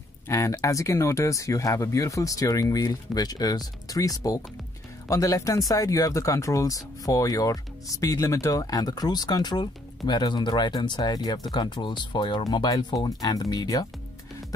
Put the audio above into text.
And as you can notice, you have a beautiful steering wheel which is 3-spoke. On the left hand side, you have the controls for your speed limiter and the cruise control, whereas on the right hand side, you have the controls for your mobile phone and the media. The